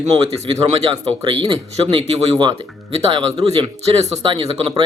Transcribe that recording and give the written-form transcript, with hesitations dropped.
Відмовитись від громадянства України, щоб не йти воювати. Вітаю вас, друзі! Через останній законопроект.